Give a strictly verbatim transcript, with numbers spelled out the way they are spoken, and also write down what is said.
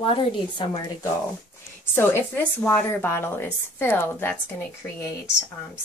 Water needs somewhere to go. So if this water bottle is filled, that's gonna create um,